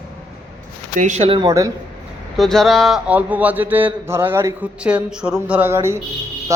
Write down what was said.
23 সালের মডেল। তো যারা অল্প বাজেটের ধরা গাড়ি খুঁজছেন, শোরুম ধরা গাড়ি।